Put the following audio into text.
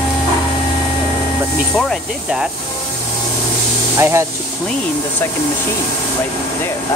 But before I did that, I had to clean the second machine right there.